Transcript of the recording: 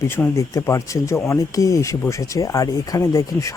পিছনে দেখতে পাচ্ছেন যে অনেকেই এসে বসেছে। আর এখানে দেখেন।